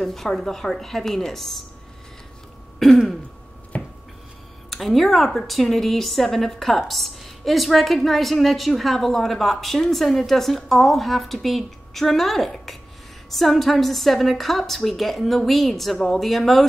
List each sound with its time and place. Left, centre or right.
0.0 s a woman's voice: centre
2.8 s a woman's voice: centre
3.7 s a sound: left
4.6 s a woman's voice: centre